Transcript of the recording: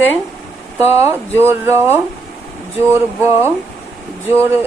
त जोड़ र जोड़ ब जोड़।